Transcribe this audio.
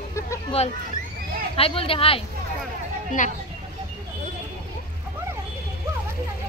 বল high, বল দে high. না।